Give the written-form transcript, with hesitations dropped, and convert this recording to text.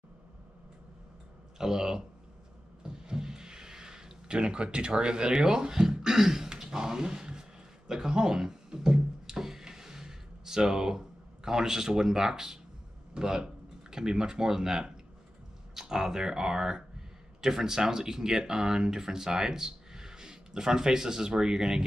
Hello. Doing a quick tutorial video on the cajon. So, cajon is just a wooden box, but can be much more than that. There are different sounds that you can get on different sides. The front face, this is where you're going to